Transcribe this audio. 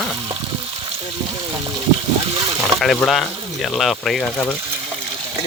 ಮಾಡ್ಕೊಳ್ಳಿ ಬಿಡ, ಎಲ್ಲ ಫ್ರೈಗೆ ಹಾಕೋದು.